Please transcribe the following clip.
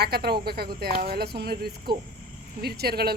ಹತ್ರ ಹೋಗ್ಬೇಕಾಗುತ್ತೆ. ಅವೆಲ್ಲ ಸುಮ್ಮನೆ ರಿಸ್ಕು ವೀಲ್ ಚೇರ್ಗಳಲ್ಲಿ.